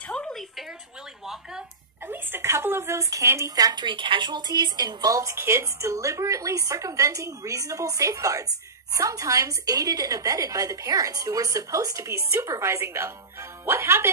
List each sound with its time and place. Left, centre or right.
0.0 s a sound: centre
1.2 s speech: centre
2.0 s a woman's voice: right
3.5 s a woman's voice: right
4.3 s a woman's voice: right